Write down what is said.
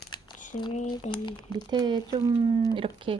줄을 밑에 좀 이렇게.